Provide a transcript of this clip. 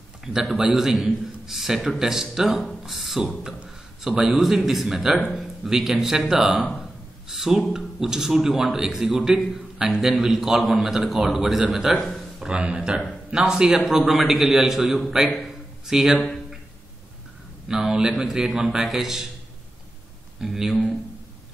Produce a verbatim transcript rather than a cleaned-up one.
That by using set test suite. So by using this method, we can set the suite, which suite you want to execute it, and then we'll call one method called, what is the method? Run method. Now see here, programmatically I'll show you, right? See here. Now let me create one package, new.